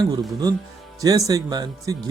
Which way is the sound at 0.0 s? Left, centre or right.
Centre.